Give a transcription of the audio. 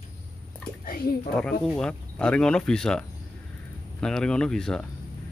Ora kuat. Ari ngono bisa. Nah, ari ngono bisa.